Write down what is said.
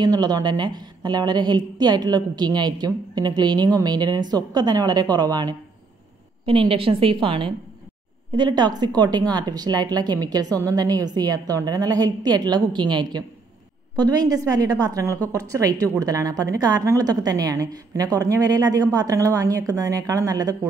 എന്നുള്ളതുകൊണ്ട് തന്നെ നല്ല വളരെ ഹെൽത്തി ആയിട്ടുള്ള കുക്കിംഗ് ആയിരിക്കും. പിന്നെ ക്ലീനിങ്ങും മെയിന്റനൻസും ഒക്കെ തന്നെ വളരെ കുറവാണ്. പിന്നെ ഇൻഡക്ഷൻ സേഫാണ്. ഇതിൽ ടോക്സിക് കോട്ടിങ്ങും ആർട്ടിഫിഷ്യൽ ആയിട്ടുള്ള കെമിക്കൽസും ഒന്നും തന്നെ യൂസ് ചെയ്യാത്തതുകൊണ്ട് തന്നെ നല്ല ഹെൽത്തി ആയിട്ടുള്ള കുക്കിംഗ് ആയിരിക്കും. പൊതുവേ ഇൻഡസ് വാലിയുടെ പാത്രങ്ങൾക്ക് കുറച്ച് റേറ്റ് കൂടുതലാണ്. അപ്പോൾ അതിന് കാരണങ്ങൾ ഇതൊക്കെ തന്നെയാണ്. പിന്നെ കുറഞ്ഞ വിലയിലധികം പാത്രങ്ങൾ വാങ്ങി വെക്കുന്നതിനേക്കാളും നല്ലത്.